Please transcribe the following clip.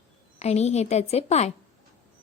आणि हे त्याचे पाय.